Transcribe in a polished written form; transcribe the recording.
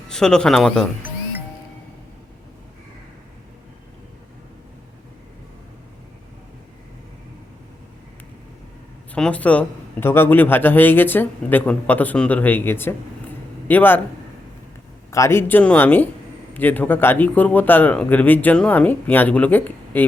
16খানা মতন। সমস্ত ধোকাগুলি ভাজা হয়ে গেছে, দেখুন কত সুন্দর হয়ে গেছে। এবার কারির জন্য আমি যে ধোকা কারি করব তার গ্রেভির জন্য আমি পেঁয়াজগুলোকে এই